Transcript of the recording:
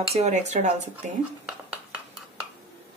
से और एक्स्ट्रा डाल सकते हैं।